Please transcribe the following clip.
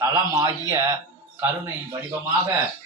தலமாகிய கருணை வடிவமாக.